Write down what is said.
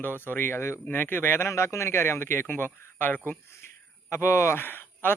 Sorry, അത് നിനക്ക് വേദന ഉണ്ടാക്കുമെന്ന് എനിക്കറിയാം അത് കേൾക്കുമ്പോൾ പലർക്കും. അപ്പോൾ.